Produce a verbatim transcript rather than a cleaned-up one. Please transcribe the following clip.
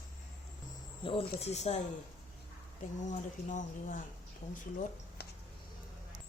แล้วอ้นก็สิใส่ แป้งนัวเด้อพี่น้องหรือว่าผงชูรส